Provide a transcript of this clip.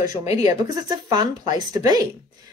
Social media because it's a fun place to be.